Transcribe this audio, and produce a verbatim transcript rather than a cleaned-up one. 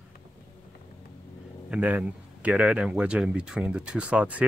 And then get it and wedge it in between the two slots here.